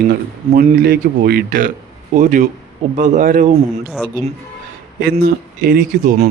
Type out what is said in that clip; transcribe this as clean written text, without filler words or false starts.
നിങ്ങൾ മുന്നിലേക്ക് പോയിട്ട് ഒരു ഉപകാരവുമുണ്ടാകും എന്ന് എനിക്ക് തോന്നുന്നു.